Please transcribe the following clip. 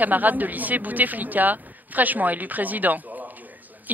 Camarade de lycée Bouteflika, fraîchement élu président.